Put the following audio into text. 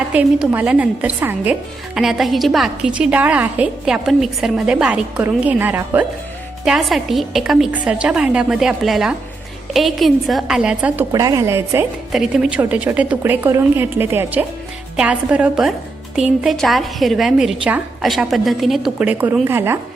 ते मी तुम्हाला नंतर सांगेन. आणि आता ही जी बाकीची डाळ आहे ती आपण मिक्सरमध्ये बारीक करून घेणार आहोत. त्यासाठी एका मिक्सरच्या भांड्यामध्ये आपल्याला 1 इंच आल्याचा तुकडा घालायचा आहे. तर इथे मी छोटे छोटे तुकडे करून घेतले त्याचे. त्याचबरोबर 3 ते 4 हिरव्या मिरच्या अशा पद्धतीने तुकडे करून घाला.